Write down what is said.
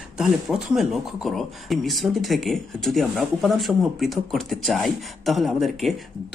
তাহলে প্রথমে লক্ষ্য করো, এই মিশ্রণটি থেকে যদি আমরা উপাদানসমূহ পৃথক করতে চাই তাহলে আমাদেরকে